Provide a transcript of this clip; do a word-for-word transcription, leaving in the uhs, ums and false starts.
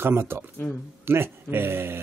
間と、ね、えー。